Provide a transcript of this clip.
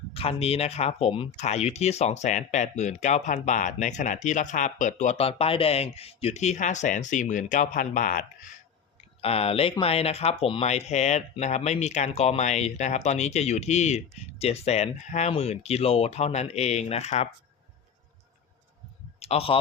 คันนี้นะครับผมขายอยู่ที่ 289,000 บาท ในขณะที่ราคาเปิดตัวตอนป้ายแดงอยู่ที่ 549,000 บาท เลขไมล์นะครับผมไมล์แท้นะครับไม่มีการกอไมล์นะครับ ตอนนี้จะอยู่ที่ 750,000 กิโลเท่านั้นเองนะครับ เอาขอ